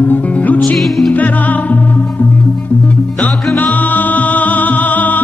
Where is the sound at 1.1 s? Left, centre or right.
Left.